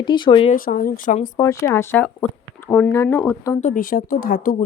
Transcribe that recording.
এটি শরীরের সংস্পর্শে আসা অন্যান্য অত্যন্ত বিষাক্ত ধাতু।